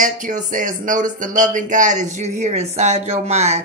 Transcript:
Zadkiel says, notice the loving guidance you hear inside your mind.